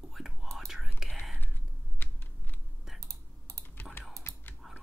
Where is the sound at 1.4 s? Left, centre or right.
Left.